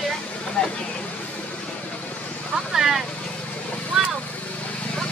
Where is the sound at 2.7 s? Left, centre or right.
Centre.